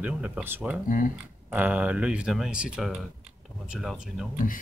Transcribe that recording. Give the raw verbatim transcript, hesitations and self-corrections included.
On l'aperçoit. Mm. Euh, là, évidemment, ici, tu as ton module Arduino.